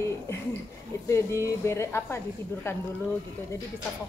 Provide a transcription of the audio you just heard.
Itu ditidurkan dulu gitu. Jadi bisa fokus.